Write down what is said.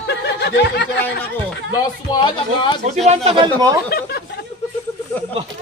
Hindi, kung tirahin ako. Last one agad. O, di ba ang tagal mo?